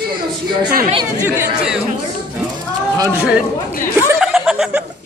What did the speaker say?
How many did you get to? 100.